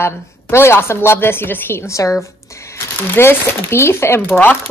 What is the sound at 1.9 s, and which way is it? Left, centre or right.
Speech, left.